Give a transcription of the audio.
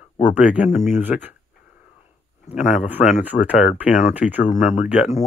were big into music. And I have a friend that's a retired piano teacher who remembered getting